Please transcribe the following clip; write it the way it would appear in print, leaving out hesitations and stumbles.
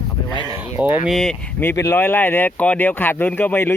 เอาไปไว้ไหน โอ้มีเป็นร้อยไร่เนี่ยกอเดียวขาดทุนก็ไม่รู้